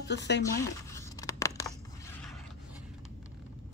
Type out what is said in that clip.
The same way.